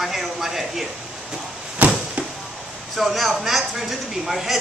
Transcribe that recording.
My hand over my head here. So now if Matt turns into me, my head.